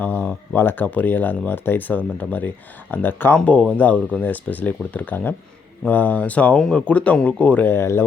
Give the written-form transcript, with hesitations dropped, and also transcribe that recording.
வாழைக்காய் பொரியல், அந்த மாதிரி தயிர் சாதம்ன்ற மாதிரி அந்த காம்போ வந்து அவருக்கு வந்து எஸ்பெஷலி கொடுத்துருக்காங்க. ஸோ அவங்க கொடுத்தவங்களுக்கும் ஒரு